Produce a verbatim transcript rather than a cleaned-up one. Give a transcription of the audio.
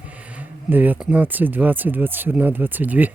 дев'ятнадцять, двадцять, двадцять один, двадцять два.